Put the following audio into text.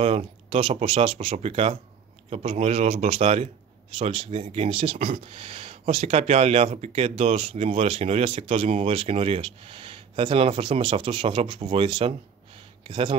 Τόσο από εσάς προσωπικά και όπως γνωρίζω ως μπροστάρι της όλης της κίνησης, ώστε και κάποιοι άλλοι άνθρωποι και εντός Δήμου Βόρειας Κυνουρίας και εκτός Δήμου Βόρειας Κυνουρίας. Θα ήθελα να αναφερθούμε σε αυτούς τους ανθρώπους που βοήθησαν και θα ήθελα.